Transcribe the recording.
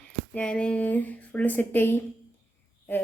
ഞാൻ ഫുള്ള് സെറ്റായി.